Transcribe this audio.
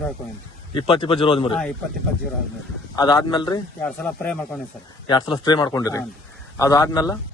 ಹಾಕೊಂಡಿನಿ. 20-20-013. 20-20-013. ಅದಾದ್ಮೇಲೆ ರೀ? ಎರಡು ಸಲ ಸ್ಪ್ರೇ ಮಾಡ್ಕೊಂಡಿನಿ ಸರ್. ಎರಡ್ ಸಲ ಸ್ಪ್ರೇ ಮಾಡ್ಕೊಂಡಿರಿ. ಅದಾದ್ಮೇಲೆ?